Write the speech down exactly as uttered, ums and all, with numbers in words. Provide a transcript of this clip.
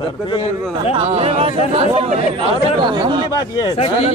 बात ये है।